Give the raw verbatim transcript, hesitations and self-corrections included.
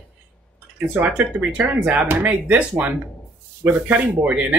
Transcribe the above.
And so I took the returns out and I made this one with a cutting board in it.